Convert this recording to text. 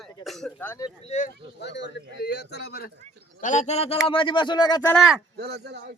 चला चला चला, माझी बसू नका, चला. चला चला.